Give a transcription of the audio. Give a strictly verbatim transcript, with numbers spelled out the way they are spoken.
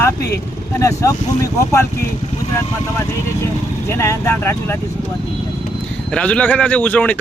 આપી અને સબભૂમિ ગોપાલકી ગુજરાતમાં થવા જઈ રહી છે, જેના એંધાણ રાજુલાથી શરૂઆત થઈ છે. રાજુલા ખાતે આજે ઉજવણી.